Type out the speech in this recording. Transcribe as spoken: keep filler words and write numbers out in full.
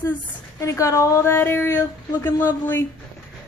And it got all that area looking lovely.